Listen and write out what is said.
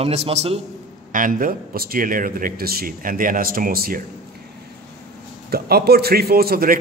Abdominis muscle and the posterior layer of the rectus sheath, and they anastomose here. The upper three-fourths of the